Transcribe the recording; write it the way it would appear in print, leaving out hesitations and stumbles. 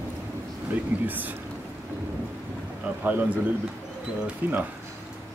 Making these pylons a little bit thinner.